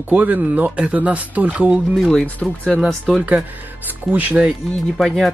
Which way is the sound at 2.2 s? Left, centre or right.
Centre.